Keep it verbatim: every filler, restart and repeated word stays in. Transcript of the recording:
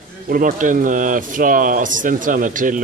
Ole Martin, fra assistenttrener til